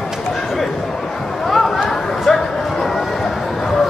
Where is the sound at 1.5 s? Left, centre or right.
Centre.